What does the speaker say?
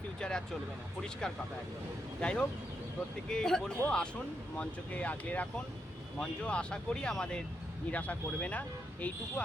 ফিউচারে আর চলবে না, পরিষ্কার কথা একদম। যাই হোক, প্রত্যেকেই বলবো আসুন, মঞ্চকে আগলে রাখুন। মঞ্চ আশা করি আমাদের নিরাশা করবে না, এইটুকু।